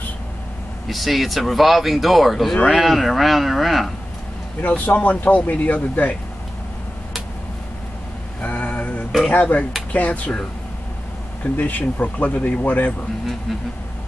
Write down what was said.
You see, it's a revolving door. It goes around and around and around. You know, someone told me the other day, they have a cancer condition, proclivity, whatever.